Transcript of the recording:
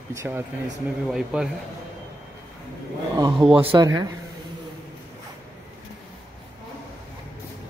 पीछे आते हैं, इसमें भी वाइपर है, वॉशर है।